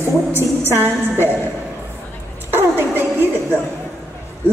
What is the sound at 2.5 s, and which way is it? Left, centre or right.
Music, right.